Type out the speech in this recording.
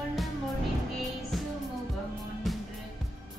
மொழிந்தேசு முகமொன்று.